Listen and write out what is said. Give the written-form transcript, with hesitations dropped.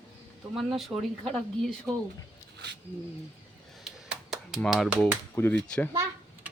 তোমার না শরীর খারাপ, গিয়ে শোও। মা আর বউ পুজো দিচ্ছে।